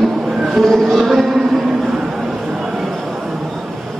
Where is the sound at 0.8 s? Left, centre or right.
Centre.